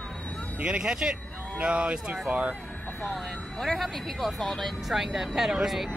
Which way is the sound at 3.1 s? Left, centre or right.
Centre.